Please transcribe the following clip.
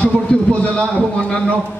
পার্শ্ববর্তী উপজেলা এবং অন্যান্য।